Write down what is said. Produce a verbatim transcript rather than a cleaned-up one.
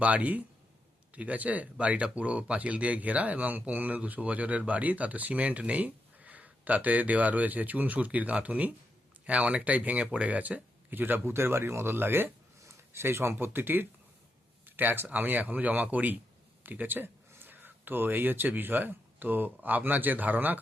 বাড়ি, ঠিক আছে, বাড়িটা পুরো পাঁচিল দিয়ে ঘেরা এবং পৌনে দুশো বছরের বাড়ি, তাতে সিমেন্ট নেই, তাতে দেওয়া রয়েছে চুন সুরকির গাঁথুনি। হ্যাঁ, অনেকটাই ভেঙে পড়ে গেছে, কিছুটা ভূতের বাড়ির মতন লাগে। সেই সম্পত্তিটির ট্যাক্স আমি এখনও জমা করি, ঠিক আছে। তো এই হচ্ছে বিষয়। তো আপনার যে ধারণা।